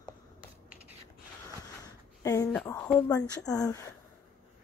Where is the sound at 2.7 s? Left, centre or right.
Centre.